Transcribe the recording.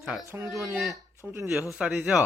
자, 성준이 6살이죠?